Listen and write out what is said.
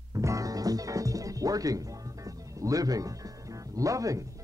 Working, living, loving.